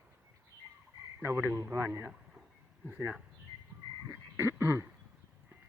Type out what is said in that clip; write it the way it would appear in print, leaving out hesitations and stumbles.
ดาวดึงส์ประมาณนี้ล่ะ จั่งซี้นะ